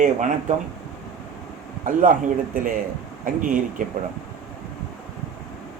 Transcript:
வணக்கம் அல்லாஹ்விடத்திலே அங்கீகரிக்கப்படும்.